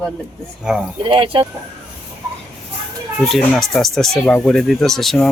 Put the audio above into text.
হ্যাঁ, রুটির নাস্তা আস্তে আস্তে বাউ করে দিতেছে সীমা।